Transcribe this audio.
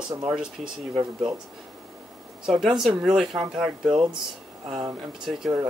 And largest PC you've ever built? So I've done some really compact builds, in particular.